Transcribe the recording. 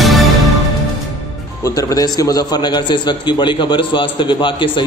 उत्तर प्रदेश के मुजफ्फरनगर से इस वक्त की बड़ी खबर। स्वास्थ्य विभाग के